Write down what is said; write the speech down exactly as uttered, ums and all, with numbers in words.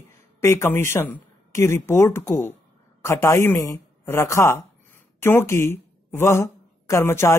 पे कमीशन की रिपोर्ट को खटाई में रखा, क्योंकि वह कर्मचारी।